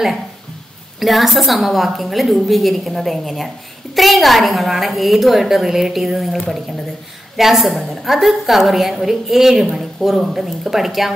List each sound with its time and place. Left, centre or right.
0.9 s a woman's voice: centre